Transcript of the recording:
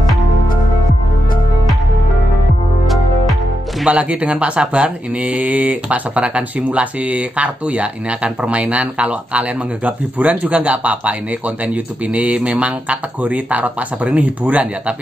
Jumpa lagi dengan Pak Sabar. Ini Pak Sabar akan simulasi kartu ya. Ini akan permainan. Kalau kalian menganggap hiburan juga nggak apa-apa. Ini konten YouTube ini memang kategori tarot Pak Sabar ini hiburan ya. Tapi